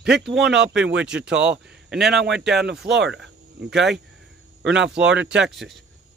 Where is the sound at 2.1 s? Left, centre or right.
Right.